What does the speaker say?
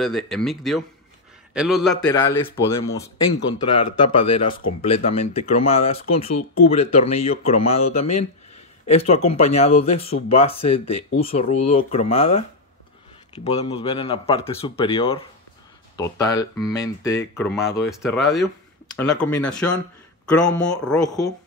De Emigdio. En los laterales podemos encontrar tapaderas completamente cromadas con su cubre tornillo cromado también. Esto acompañado de su base de uso rudo cromada. Aquí podemos ver en la parte superior totalmente cromado este radio. En la combinación cromo rojo.